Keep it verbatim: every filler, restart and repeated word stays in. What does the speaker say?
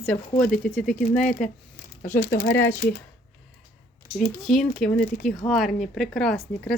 Це входить оці такі, знаєте, жовто-гарячі відтінки, вони такі гарні, прекрасні, красиві.